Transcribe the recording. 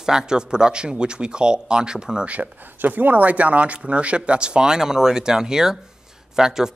Factor of production, which we call entrepreneurship. So if you want to write down entrepreneurship, that's fine. I'm going to write it down here. Factor of